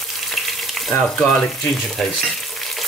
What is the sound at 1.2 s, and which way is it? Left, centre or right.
Speech, centre.